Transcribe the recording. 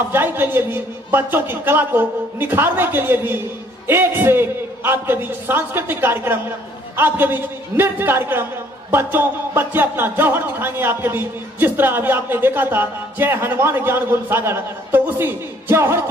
अफजाई के लिए भी, बच्चों की कला को निखारने के लिए भी एक से एक आपके बीच सांस्कृतिक कार्यक्रम, आपके बीच नृत्य कार्यक्रम, बच्चे अपना जौहर दिखाएंगे आपके बीच। जिस तरह अभी आपने देखा था जय हनुमान ज्ञान गुण सागर, तो उसी जौहर।